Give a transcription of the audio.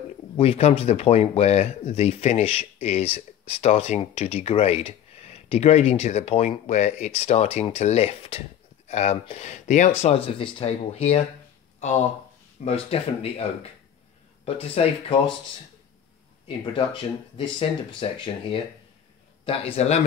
We've come to the point where the finish is starting to degrade, degrading to the point where it's starting to lift. The outsides of this table here are most definitely oak, but to save costs in production, this centre section here, that is a